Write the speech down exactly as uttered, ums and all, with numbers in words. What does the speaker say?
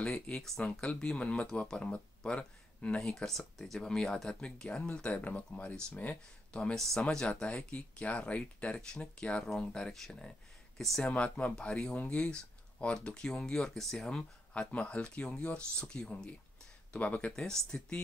एक संकल्प भी मनमत व परमत पर नहीं कर सकते। जब हमें आध्यात्मिक ज्ञान मिलता है ब्रह्मा कुमारी इसमें, तो हमें समझ आता है कि क्या राइट डायरेक्शन है, क्या रॉन्ग डायरेक्शन है, किससे हम आत्मा भारी होंगी और दुखी होंगी और किससे हम आत्मा हल्की होंगी और सुखी होंगी। तो बाबा कहते हैं स्थिति।